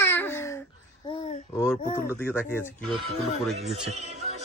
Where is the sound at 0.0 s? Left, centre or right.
Centre.